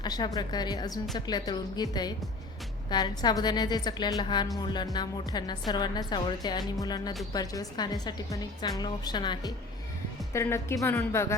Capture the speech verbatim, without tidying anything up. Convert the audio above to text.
अशा प्रकारे अजून चकल्या तळून घेत आहेत, कारण साबुदाण्याच्या चकल्या लहान मुलांना, मोठ्यांना सर्वांनाच आवडते आणि मुलांना दुपारच्या वेळेस खाण्यासाठी पण एक चांगलं ऑप्शन आहे. तर नक्की बनवून बघा.